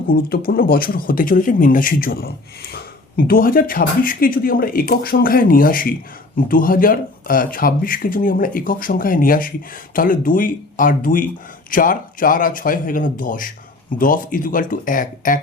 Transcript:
গুরুত্বপূর্ণ বছর হতে চলেছে মীন রাশির জন্য। 2026-কে যদি আমরা একক সংখ্যায় নিয়ে আসি, 2026-কে যদি আমরা একক সংখ্যায় নিয়ে আসি, তাহলে 2 আর 2 4, 4 আর 6 হয়ে গেল 10, 10 is equal to 1, 1।